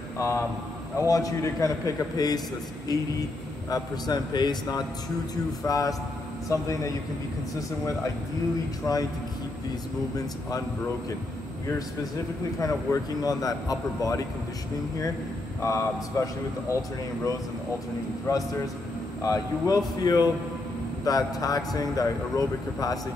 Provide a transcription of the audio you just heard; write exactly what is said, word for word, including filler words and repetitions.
Um, I want you to kind of pick a pace that's eighty percent pace, not too, too fast, something that you can be consistent with, ideally trying to keep these movements unbroken. We are specifically kind of working on that upper body conditioning here, um, especially with the alternating rows and the alternating thrusters. Uh, you will feel that taxing, that aerobic capacity.